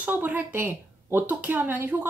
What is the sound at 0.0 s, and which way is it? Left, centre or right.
Speech, right.